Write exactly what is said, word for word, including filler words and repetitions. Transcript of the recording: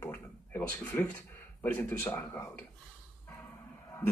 Bornem. Hij was gevlucht, maar is intussen aangehouden.